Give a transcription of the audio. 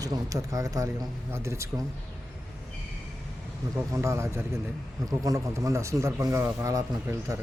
అంత కాకతాళీయం, యాదృచ్ఛికం, అనుకోకుండా అలా జరిగింది. అనుకోకుండా కొంతమంది అసందర్భంగా కాలాపనకు వెళ్తారు.